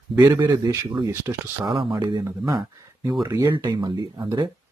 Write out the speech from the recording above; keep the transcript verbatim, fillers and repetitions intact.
ಬೇರೆ ಬೇರೆ ದೇಶಗಳು ಎಷ್ಟೆಷ್ಟು ಸಾಲ ಮಾಡಿದೆ ಅನ್ನೋದನ್ನ ನೀವು ರಿಯಲ್ ಟೈಮಲ್ಲಿ, ಅಂದರೆ.